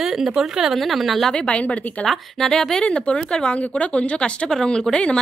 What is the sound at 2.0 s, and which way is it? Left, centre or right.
A woman's voice, centre.